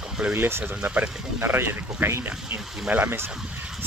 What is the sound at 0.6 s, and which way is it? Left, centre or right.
Speech, right.